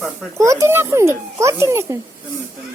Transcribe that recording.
కోతి తినేస్తుంది, కోతి తినేస్తుంది. తిన్న.